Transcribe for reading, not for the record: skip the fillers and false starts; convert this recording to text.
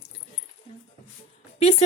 Після